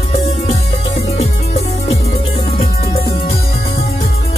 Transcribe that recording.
(no speech)